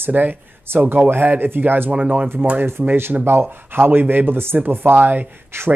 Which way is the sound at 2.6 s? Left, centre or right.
Right.